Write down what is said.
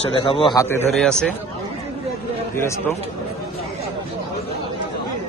দেখাবো, হাতে ধরে আছে গৃহস্থ।